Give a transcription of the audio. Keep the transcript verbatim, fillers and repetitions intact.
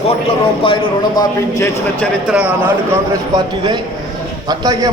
కోట్ల రూపాయలు రుణమాఫీ చేసిన చరిత్ర ఆనాడు కాంగ్రెస్ పార్టీదే. అట్లాగే.